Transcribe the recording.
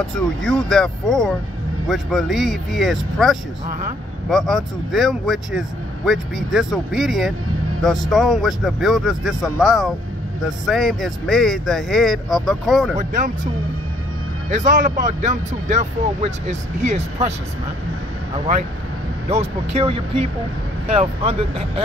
Unto you therefore which believe he is precious. But unto them which be disobedient, the stone which the builders disallowed, the same is made the head of the corner. But them two, it's all about them two, therefore, which is he is precious, man. All right? Those peculiar people have